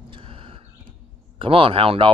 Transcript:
Come on, hound dog.